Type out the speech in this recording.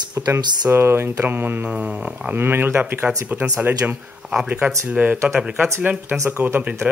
Putem să intrăm în meniul de aplicații, putem să alegem aplicațiile, toate aplicațiile, putem să căutăm printre.